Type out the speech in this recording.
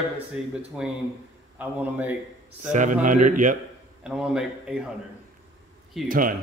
Discrepancy between I want to make 700, yep, and I want to make 800. Huge. Ton.